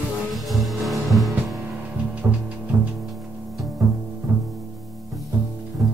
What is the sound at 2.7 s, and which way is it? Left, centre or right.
Music, right.